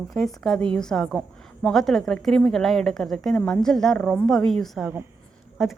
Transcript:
ஃபேஸ்க்கு அது யூஸ் ஆகும். முகத்தில் இருக்கிற கிருமிகள்லாம் எடுக்கிறதுக்கு இந்த மஞ்சள் தான் ரொம்பவே யூஸ் ஆகும். அதுக்கு.